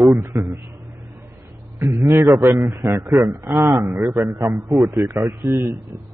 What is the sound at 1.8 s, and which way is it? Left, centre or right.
A man's voice, right.